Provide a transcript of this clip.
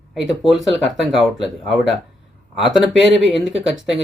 అయితే పోలీసులకు అర్థం కావట్లేదు, ఆవిడ అతని పేరు ఎందుకు ఖచ్చితంగా.